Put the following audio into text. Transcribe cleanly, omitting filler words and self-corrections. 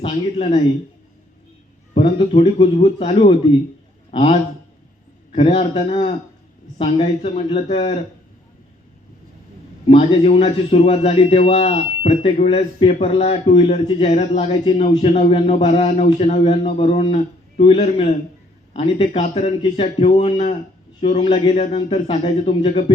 सांगितलं नाही, परंतु थोडी कुजबूज चालू होती. आज खऱ्या अर्थानं सांगायचं म्हटलं तर माझ्या जीवनाची सुरुवात झाली तेव्हा प्रत्येक वेळेस पेपरला टू व्हीलरची जाहिरात लागायची, 999 भरा, 999 भरून टू व्हीलर मिळेल. आणि ते कातरण खिशात ठेवून शोरूमला गेल्यानंतर सांगायचे तुमच्या.